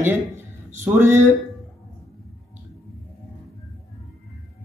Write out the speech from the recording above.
सूर्य।